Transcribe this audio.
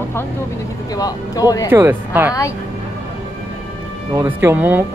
誕生日の日付は今日で。今日です。はい。どうです？今日も。